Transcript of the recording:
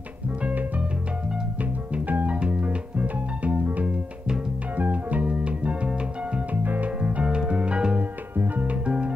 (no speech)